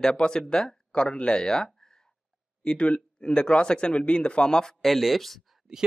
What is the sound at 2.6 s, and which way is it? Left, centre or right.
Speech, left.